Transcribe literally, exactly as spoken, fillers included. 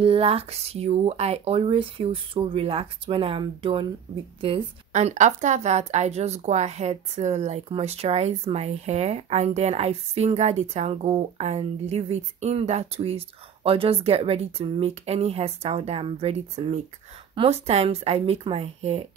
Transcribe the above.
Relax you. I always feel so relaxed when I'm done with this. And after that, I just go ahead to like moisturize my hair, and then I finger detangle and leave it in that twist, or just get ready to make any hairstyle that I'm ready to make. Most times I make my hair.